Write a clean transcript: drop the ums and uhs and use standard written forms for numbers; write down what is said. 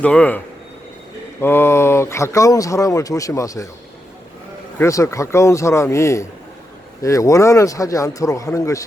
가까운 사람을 조심하세요. 그래서 가까운 사람이 원한을 사지 않도록 하는 것이.